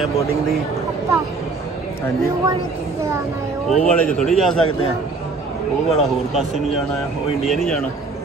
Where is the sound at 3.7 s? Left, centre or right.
Centre.